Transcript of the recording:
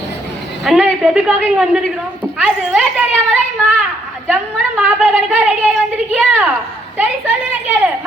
அண்ணா, இப்ப எதுக்காக இங்க வந்திருக்கிறோம்? அதுவே தெரியாம தான் ஜம்முன்னு மாப்பிள்ளை கணக்கா ரெடி ஆகி வந்திருக்கியா? சரி, சொல்லுறேன் கேளு.